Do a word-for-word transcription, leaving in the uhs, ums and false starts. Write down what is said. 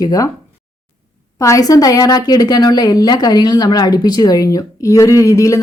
പായസം തയ്യാറാക്കിയെടുക്കാനുള്ള എല്ലാ കാര്യങ്ങളും നമ്മൾ അടുപ്പിച്ചു കഴിഞ്ഞു. ഈ ഒരു രീതിയിൽ.